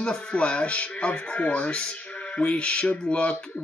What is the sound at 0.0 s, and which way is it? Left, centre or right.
Speech, centre.